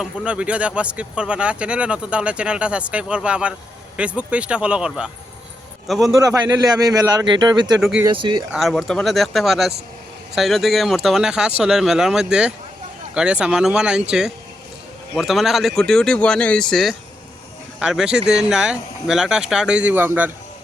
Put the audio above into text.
সম্পূর্ণ ভিডিও দেখবা, স্কিপ করবা না। চ্যানেলে নতুন থাকলে চ্যানেলটা সাবস্ক্রাইব করবা, আমার ফেসবুক পেজটা ফলো করবা। তো বন্ধুরা, ফাইনালি আমি মেলার গেটের ভিতরে ঢুকি গেছি। আর বর্তমানে দেখতে পারা সাইডের দিকে বর্তমানে খাস চলে মেলার মধ্যে, গাড়ি সামান উমান আনছে। বর্তমানে খালি কুটি উটি বুয়ানি হয়েছে, আর বেশি দিন নাই মেলাটা স্টার্ট হয়ে যাব। আমরা।